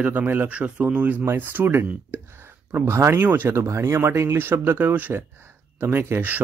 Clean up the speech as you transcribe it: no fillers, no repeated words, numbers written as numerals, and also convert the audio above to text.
તો તમે લખશો, "Sonu is my student." પણ ભાણિયો છે, તો ભાણિયા માટે ઇંગ્લિશ શબ્દ કયો છે? તમે કહેશો.